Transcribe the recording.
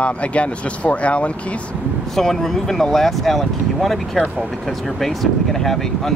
Again, it's just 4 Allen keys. So when removing the last Allen key, you want to be careful because you're basically going to have a